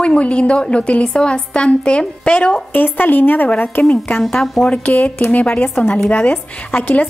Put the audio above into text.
Muy muy lindo, lo utilizo bastante, pero esta línea de verdad que me encanta porque tiene varias tonalidades. Aquí les